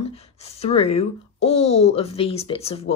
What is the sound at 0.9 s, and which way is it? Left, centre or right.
Speech, left.